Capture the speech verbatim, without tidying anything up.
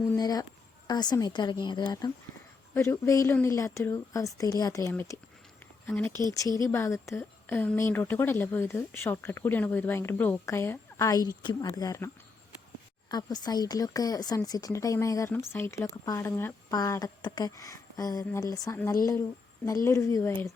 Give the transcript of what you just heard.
മൂന്നര ആ സമയത്ത് ഇറങ്ങിയത് കാരണം ഒരു വെയിലൊന്നും ഇല്ലാത്തൊരു അവസ്ഥയിൽ യാത്ര ചെയ്യാൻ പറ്റി. അങ്ങനെ കേച്ചേരി ഭാഗത്ത് മെയിൻ റോട്ടിൽ കൂടെ അല്ല പോയത്, ഷോർട്ട് കട്ട് കൂടിയാണ് പോയത്. ഭയങ്കര ബ്ലോക്കായ ആയിരിക്കും അത് കാരണം. അപ്പോൾ സൈഡിലൊക്കെ സൺസെറ്റിന്റെ ടൈമായ കാരണം സൈഡിലൊക്കെ പാടങ്ങൾ പാടത്തൊക്കെ നല്ല നല്ലൊരു നല്ലൊരു വ്യൂ ആയിരുന്നു.